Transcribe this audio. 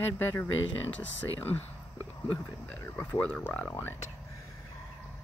Had better vision to see them moving better before they're right on it.